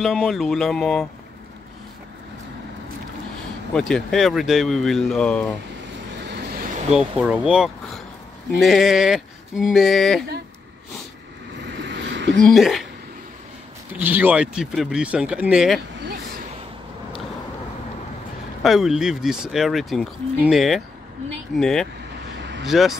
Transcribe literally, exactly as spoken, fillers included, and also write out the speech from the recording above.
Lulamo, lulamo. What yeah, every day we will uh, go for a walk. Ne, ne, ne. Joj, ti prebrisanka. Ne. I will leave this everything. Ne, Ne. Ne. Just.